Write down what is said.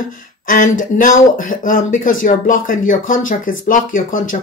And now, because you're blocked and your contract is blocked, your contract.